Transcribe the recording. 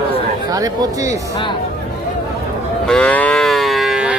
25.5। হ্যাঁ।